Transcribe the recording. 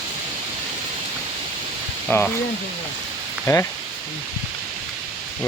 ആ.